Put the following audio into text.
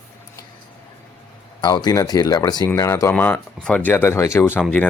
આવતી નથી. એટલે આપણે સિંગદાણા તો આમાં ફરજિયાત જ હોય છે એવું સમજીને.